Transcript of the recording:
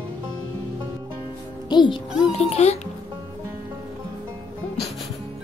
Ei, vamos brincar?